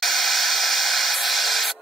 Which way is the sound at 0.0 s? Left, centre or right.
Centre.